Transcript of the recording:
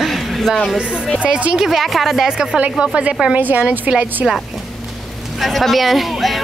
Vamos. Vocês tinham que ver a cara dessa que eu falei que vou fazer parmegiana de filé de tilápia. Fabiana.